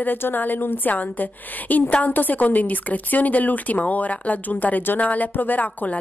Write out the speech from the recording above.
Regionale Nunziante. Intanto, secondo indiscrezioni dell'ultima ora, la Giunta regionale approverà con la